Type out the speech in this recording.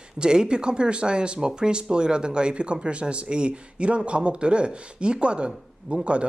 이제 AP Computer Science 뭐 Principle이라든가 AP Computer Science A 이런 과목들을 이과든 문과든.